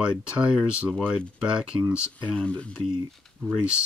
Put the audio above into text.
Wide tires, the wide backings, and the race